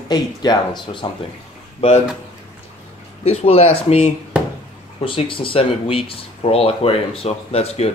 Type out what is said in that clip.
8 gallons or something. But this will last me for 6 and 7 weeks for all aquariums, so that's good.